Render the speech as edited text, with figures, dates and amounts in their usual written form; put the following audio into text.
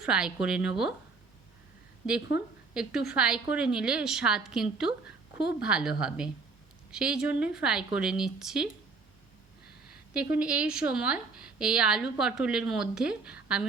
Fry করে নেব। দেখুন, একটু ফ্রাই করে নিলে স্বাদ কিন্তু খুব ভালো হবে, সেই জন্যই ফ্রাই করে নিচ্ছি। দেখুন, এই সময় এই আলু পটলের মধ্যে আমি